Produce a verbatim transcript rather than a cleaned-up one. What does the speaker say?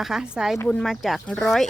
นะคะ สายบุญมาจากร้อย